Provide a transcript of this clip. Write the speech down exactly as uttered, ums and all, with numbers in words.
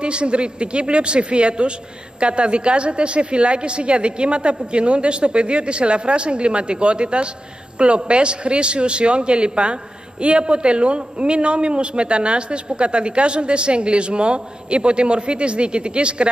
Η συντριπτική πλειοψηφία τους καταδικάζεται σε φυλάκιση για αδικήματα που κινούνται στο πεδίο της ελαφράς εγκληματικότητας, κλοπές, χρήση ουσιών κλπ. Ή αποτελούν μη νόμιμους μετανάστες που καταδικάζονται σε εγκλεισμό υπό τη μορφή της διοικητικής κράτησης.